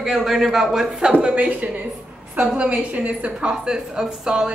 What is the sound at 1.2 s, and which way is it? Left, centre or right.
A woman's voice, right.